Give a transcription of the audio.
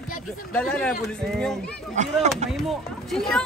Dala na pulis inyo. Hindi raw, mahimo.